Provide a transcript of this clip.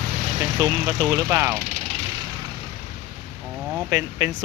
เป็นซุ้มประตูหรือเปล่า อ๋อ เป็น